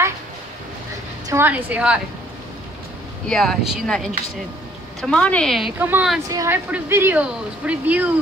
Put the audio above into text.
Tamane, say hi. Yeah, she's not interested. Tamane, come on, say hi for the videos, for the views.